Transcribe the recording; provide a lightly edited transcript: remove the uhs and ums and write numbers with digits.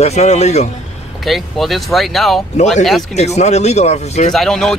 That's not illegal. Okay, well, this right now. No, I'm asking you. It's not illegal, officer. Because I don't know.